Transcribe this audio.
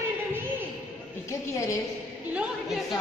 De mí. ¿Y qué quieres? ¿Y luego qué quieres que